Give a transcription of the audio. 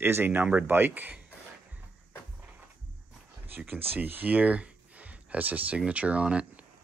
Is a numbered bike. As you can see here, has his signature on it.